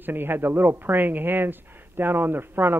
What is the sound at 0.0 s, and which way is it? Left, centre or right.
Speech, right.